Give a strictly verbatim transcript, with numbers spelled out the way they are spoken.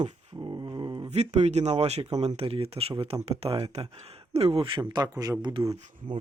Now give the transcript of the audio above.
Ну, відповіді на ваші коментарі, те, що ви там питаєте. Ну і, в общем, так уже буду.